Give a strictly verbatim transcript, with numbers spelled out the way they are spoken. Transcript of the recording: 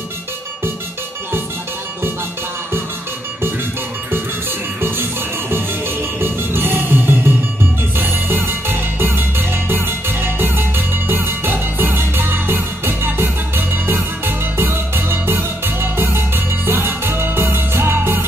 Sigas matando, papá. Y para que te sigas matando. Vamos a bailar, venga la mano, la mano, no, no, no, no. Sabrosa.